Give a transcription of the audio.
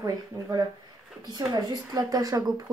Oui, donc voilà. Donc ici on a juste l'attache à GoPro.